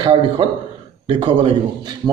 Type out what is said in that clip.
দিশত দেখুৱাব লাগিব।